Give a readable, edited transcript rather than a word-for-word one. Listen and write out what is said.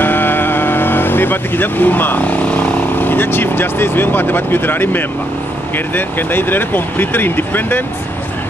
Nibati kinya kuuma, kinya Chief Justice wengwa atibati kwithira ari member, kenda ithira iri completely independent.